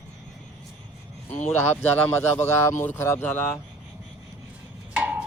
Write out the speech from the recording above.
Mood half झाला माझा बघा, मूड खराब झाला.